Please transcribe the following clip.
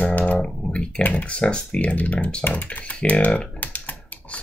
We can access the elements out here.